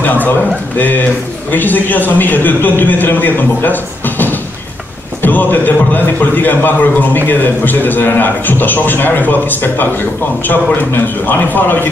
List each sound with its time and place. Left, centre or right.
0.0 s a man's voice: left